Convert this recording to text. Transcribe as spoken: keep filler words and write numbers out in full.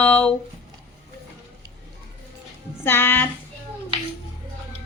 નવ, સાત.